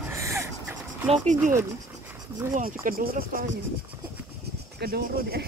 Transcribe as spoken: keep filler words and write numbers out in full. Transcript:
Lucky jud. Buwang, chikadora kayo. Chikadoro di ay.